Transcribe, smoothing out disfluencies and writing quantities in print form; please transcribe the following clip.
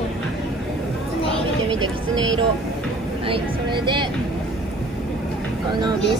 見て見て、きつね色。はい、それでこのビ